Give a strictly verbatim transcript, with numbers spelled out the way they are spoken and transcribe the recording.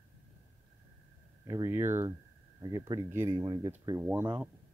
Every year I get pretty giddy when it gets pretty warm out.